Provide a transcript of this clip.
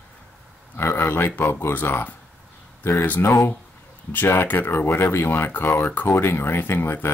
Our light bulb goes off. There is no jacket or whatever you want to call, or coating or anything like that.